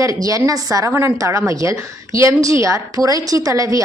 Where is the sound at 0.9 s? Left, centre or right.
Right.